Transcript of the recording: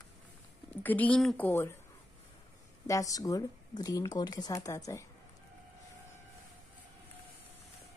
Green core, that's good. Green core के साथ आता है।